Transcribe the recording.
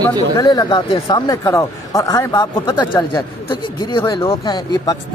को गले लगाते हैं, सामने खड़ा हो और आए आपको पता चल जाए। तो ये गिरे हुए लोग हैं, ये पाकिस्तान।